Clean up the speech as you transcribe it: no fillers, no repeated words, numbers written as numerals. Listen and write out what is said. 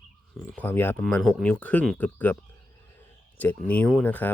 ความยาวประมาณ 6 นิ้วครึ่งเกือบเกือบ7 นิ้วนะครับ